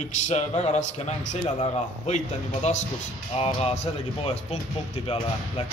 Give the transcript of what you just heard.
Üks väga raske mäng selja taga, võit on juba taskus, aga sellegipoolest punkt punkti peale läks.